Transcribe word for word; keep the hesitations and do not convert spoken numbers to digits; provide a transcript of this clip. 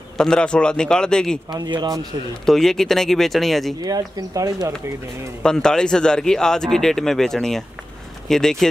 पंद्रह सोलह निकाल देगी। हाँ जी, आराम से जी। तो ये कितने की बेचनी है जी? ये आज पैंतालीस हजार रुपये की देनी है जी। पैंतालीस हजार की आज की डेट में बेचनी है। ये देखिए।